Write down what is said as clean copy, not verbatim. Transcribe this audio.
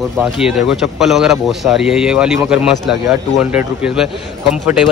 और बाकी ये देखो चप्पल वगैरह बहुत सारी है, ये वाली मगर मस्त लगे यार 200 रुपीज़ में, कंफर्टेबल।